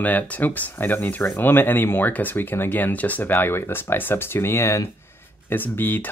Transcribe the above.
Oops, I don't need to write the limit anymore because we can again just evaluate this by substituting in. It's b